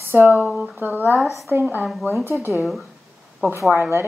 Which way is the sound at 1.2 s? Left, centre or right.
Centre.